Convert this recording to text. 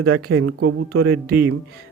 দেখেন কবুতরের ডিম।